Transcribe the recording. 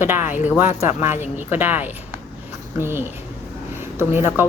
ก็ได้ หรือว่าจะมาอย่างนี้ก็ได้ นี่ ตรงนี้เราก็